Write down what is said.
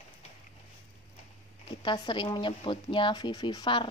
Kita sering menyebutnya vivipar